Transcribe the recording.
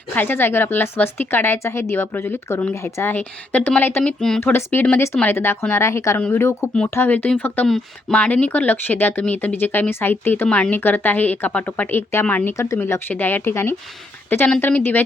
खालच्या जागेवर आपल्याला स्वस्तिक काढायचं आहे, दिवा प्रज्वलित करून घ्यायचा आहे. तर तुम्हाला इथं मी थोडं स्पीडमध्येच तुम्हाला इथं दाखवणार आहे, कारण व्हिडिओ खूप मोठा होईल. तुम्ही फक्त मांडणीकर लक्ष द्या. तुम्ही इथं जे काय मी साहित्य इथं मांडणी करत आहे एका पाठोपाठ एक, त्या मांडणीकर तुम्ही लक्ष द्या या ठिकाणी. त्याच्यानंतर मी दिव्या